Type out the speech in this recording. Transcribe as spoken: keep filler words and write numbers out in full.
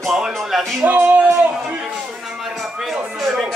Paolo Ladino. ¡Oh! Pero suena más rapero, no me venga.